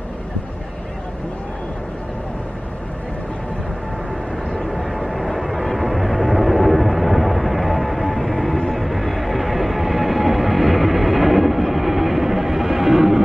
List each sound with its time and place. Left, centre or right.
4.6 s vehicle: centre
8.7 s train: centre